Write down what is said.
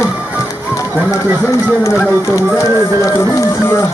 Con la presencia de las autoridades de la provincia.